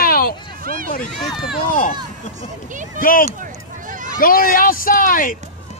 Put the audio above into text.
Out. Somebody kick the ball. Go. Go to the outside.